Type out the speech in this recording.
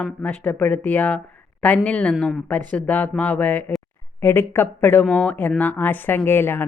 നഷ്ടപ്പെടുത്തിയ തന്നിൽ നിന്നും പരിശുദ്ധാത്മാവ് എടുക്കപ്പെടുമോ എന്ന ആശങ്കയിലാണ്.